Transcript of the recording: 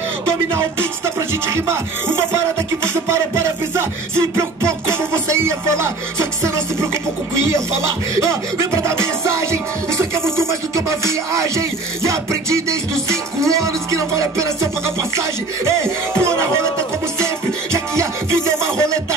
Dominar o beat dá pra gente rimar. Uma parada que você parou para pensar. Se preocupou como você ia falar, só que você não se preocupou com o que ia falar. Ah, lembra da mensagem? Isso aqui é muito mais do que uma viagem. E aprendi desde os 5 anos que não vale a pena só pagar passagem. Ei, pula na roleta como sempre, já que a vida é uma roleta.